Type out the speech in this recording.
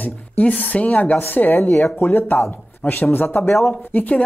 E 100 HCl é coletado. Nós temos a tabela e queremos